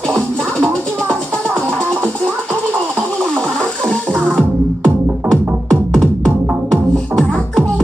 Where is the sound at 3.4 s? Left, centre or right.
Centre.